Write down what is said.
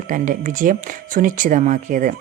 തന്റെ വിജയം സുനിശ്ചിതമാക്കിയത്.